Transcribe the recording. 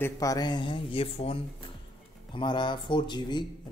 देख पा रहे हैं ये फ़ोन हमारा 4 GB।